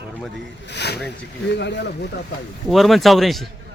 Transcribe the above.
Varman 84.